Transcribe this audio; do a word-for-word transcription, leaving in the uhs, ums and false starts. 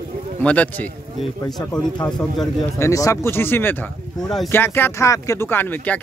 मदद चाहिए। जी, पैसा कौड़ी था सब जल गया सर। यानी सब कुछ इसी में था पूरा। क्या क्या था आपके दुकान में? क्या?